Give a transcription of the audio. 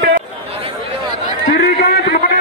Srikanth.